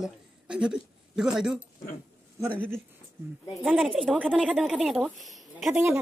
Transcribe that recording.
I'm happy because I do what I'm happy. Jang jani choice tong ou, khatungnai khatung, khatung ya tong ou. Khatung ya.